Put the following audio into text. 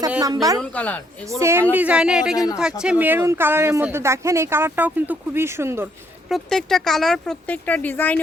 Number. Maroon colour, same ডিজাইনের এটা কিন্তু থাকছে মেরুন কালারের মধ্যে। দেখেন, এই কালারটাও কিন্তু খুবই সুন্দর। প্রত্যেকটা কালার, প্রত্যেকটা ডিজাইন।